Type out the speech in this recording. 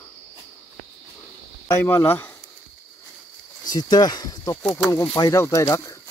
Aimala sité tokko kom paida utaidak.